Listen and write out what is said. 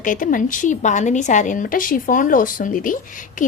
అయితే మంచి బాందిని శారీ అనమాట. షిఫాన్లో వస్తుంది ఇది.